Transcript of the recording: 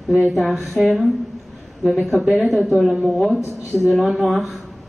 ואת האחר, ומקבלת אותו למרות שזה לא נוח.